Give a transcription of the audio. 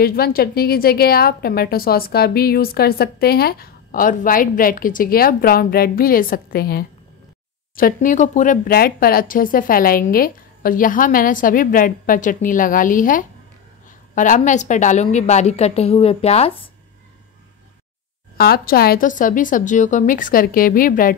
Schezwan चटनी की जगह आप टमाटो सॉस का भी यूज़ कर सकते हैं और वाइट ब्रेड की जगह आप ब्राउन ब्रेड भी ले सकते हैं। चटनी को पूरे ब्रेड पर अच्छे से फैलाएंगे और यहाँ मैंने सभी ब्रेड पर चटनी लगा ली है। और अब मैं इस पर डालूंगी बारीक कटे हुए प्याज। आप चाहें तो सभी सब्जियों को मिक्स करके भी ब्रेड।